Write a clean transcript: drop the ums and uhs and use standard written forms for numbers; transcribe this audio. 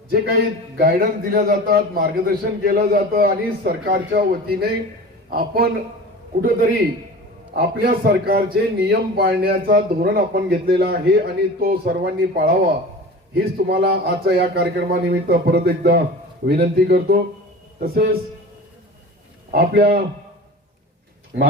जे काही गायडन्स दिल्या जातात, मार्गदर्शन केलं जातं आणि सरकारच्या वतीने आपण कुठंतरी आपल्या सरकारचे नियम पाळण्याचा धोरण आपण घेतलेला आहे आणि तो सर्वांनी पाळावा, हीच तुम्हाला आजच्या या कार्यक्रमानिमित्त परत एकदा विनंती करतो. तसेच आपल्या.